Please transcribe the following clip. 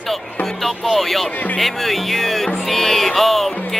ムトコよ MUTOKOYO。